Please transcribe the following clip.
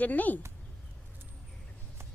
নেই।